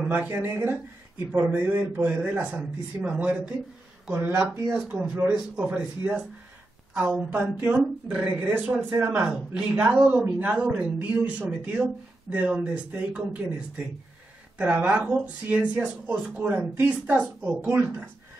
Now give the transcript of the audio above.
Magia negra y por medio del poder de la Santísima Muerte, con lápidas, con flores ofrecidas a un panteón, regreso al ser amado, ligado, dominado, rendido y sometido de donde esté y con quien esté. Trabajo ciencias oscurantistas ocultas.